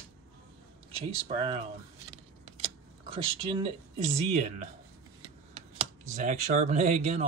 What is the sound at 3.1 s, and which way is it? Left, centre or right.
Speech, centre.